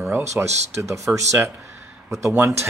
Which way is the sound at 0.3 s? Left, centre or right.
Right.